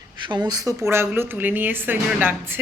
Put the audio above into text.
সমস্ত পোড়াগুলো তুলে নিয়ে এসছে, ওই জন্য ডাকছে।